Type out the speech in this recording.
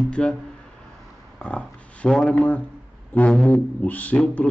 A forma como o seu